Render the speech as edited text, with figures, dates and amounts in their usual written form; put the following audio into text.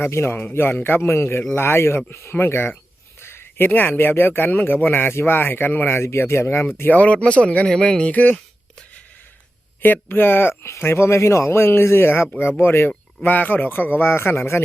ครับพี่น้องย้อนกลับมึงก็หลายอยู่ครับ มันก็ เฮ็ดงานแบบเดียวกันมันก็บ่น่าสิว่าให้กันบ่น่าสิเปรียบเทียบกันที่เอารถมาส้นกันให้เมืองนี่คือ เฮ็ดเพื่อให้พ่อแม่พี่น้องเมืองซื่อๆครับก็บ่ได้ว่าเขาดอกเขาก็ว่าขนาดคัน